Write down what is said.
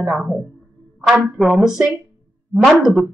ना हो। अनप्रॉमिसिंग, मंद।